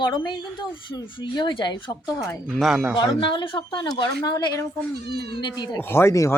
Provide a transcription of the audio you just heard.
গরমেই কিন্তু ইয়ে হয়ে যায়, শক্ত হয়। না না, গরম না হলে শক্ত হয় না, গরম না হলে এরকম নেতিয়ে থাকে। হয়নি।